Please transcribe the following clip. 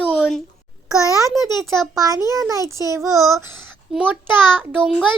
कळा नदीचं पाणी आणायचे व मोठा डोंगर.